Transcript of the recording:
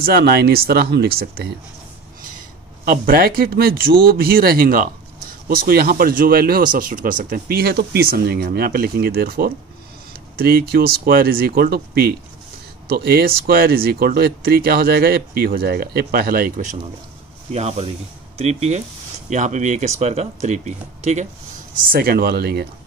9, इस तरह हम लिख सकते हैं। अब ब्रैकेट में जो भी रहेगा उसको यहाँ पर जो वैल्यू है वो सब्स्टिट्यूट कर सकते हैं। P है तो P समझेंगे हम, यहाँ पे लिखेंगे therefore 3q square is equal to p, तो a square is equal to 3 क्या हो जाएगा, ये p हो जाएगा। ये पहला इक्वेशन हो गया। यहाँ पर देखिए 3p है, यहाँ पे भी a के स्क्वायर का 3p है, ठीक है। सेकंड वाला लेंगे।